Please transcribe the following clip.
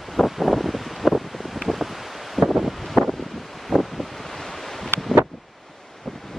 (no speech)